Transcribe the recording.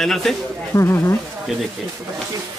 Designer से। ये देखिए।